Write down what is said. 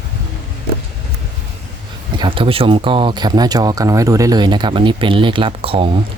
นะครับท่านผู้ชมก็แคปหน้าจอกันไว้ดูได้เลยนะครับ อันนี้เป็นเลขลับของ